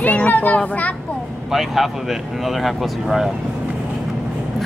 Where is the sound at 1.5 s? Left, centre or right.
Centre.